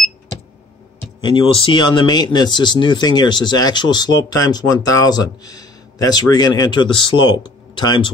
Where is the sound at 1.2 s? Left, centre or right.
Left.